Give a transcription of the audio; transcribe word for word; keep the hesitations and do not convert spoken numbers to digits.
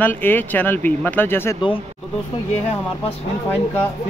A channel B, मतलब जैसे दो। तो दोस्तों ये है हमारे पास फिन फाइन का।